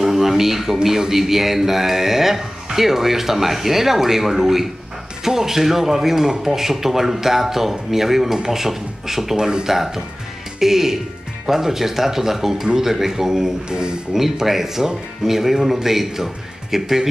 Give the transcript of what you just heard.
Un amico mio di Vienna, che io avevo sta macchina e la voleva lui. Forse loro avevano un po' sottovalutato, mi avevano un po' sottovalutato, e quando c'è stato da concludere con il prezzo mi avevano detto che per